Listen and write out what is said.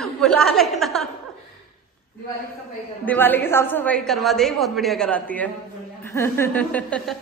बुला लेना। दिवाली की साफ सफाई करवा दे, बहुत बढ़िया कराती है।